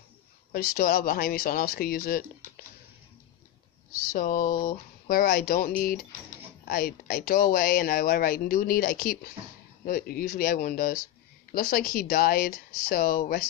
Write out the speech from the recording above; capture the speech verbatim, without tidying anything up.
I just throw it out behind me so someone else could use it. So whatever I don't need, I, I throw away, and I whatever I do need, I keep. Usually everyone does. Looks like he died, so rest.